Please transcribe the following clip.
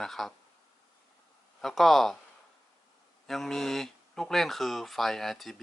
นะครับ แล้วก็ ยังมีลูกเล่นคือไฟ RGB